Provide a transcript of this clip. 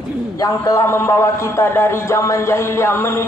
Yang telah membawa kita dari zaman jahiliyah menuju